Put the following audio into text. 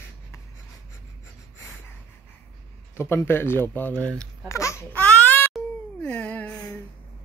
Tua pan peh ziau pah ve. Ka peh thei.